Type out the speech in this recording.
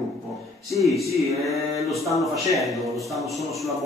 Sì, lo stanno facendo, sono sulla buona.